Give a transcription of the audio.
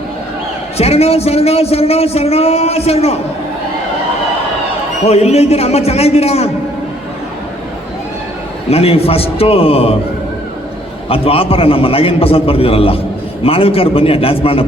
ಶರಣು ಶರಣು ಶರಣು ಶರಣು ಶರಣು. ಓ, ಎಲ್ಲೂ ಇದ್ದೀರಾ ಅಮ್ಮ? ಚೆನ್ನಾಗಿದ್ದೀರಾ? ನನಗೆ ಫಸ್ಟು ಆ ದ್ವಾಪರ ನಮ್ಮ ನಾಗೇಂದ್ರ ಪ್ರಸಾದ್ ಬರ್ದಿರಲ್ಲ, ಮಾಳವಿಕರ್ ಬನ್ನಿ, ಡ್ಯಾನ್ಸ್ ಮಾಡೋಣ.